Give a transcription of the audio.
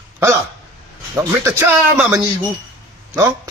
ဟုတ်လားနော်။ မင်းတခြားမှမညီဘူးနော်။